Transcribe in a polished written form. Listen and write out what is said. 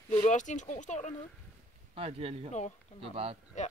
Lod du også dine sko stå dernede? Nej, de er lige her. Nå, Det er bare. Ja.